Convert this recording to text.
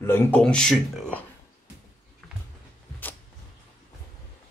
人工驯鹅。